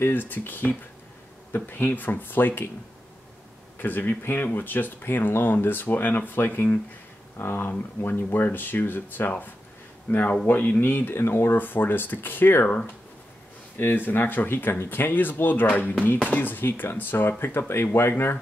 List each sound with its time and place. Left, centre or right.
0.0 s speech: left
3.7 s speech: left